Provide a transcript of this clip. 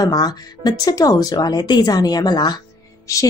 မှာမချစ်တော့ဘူးဆိုတာလဲတေချာနေရမလားရှင်။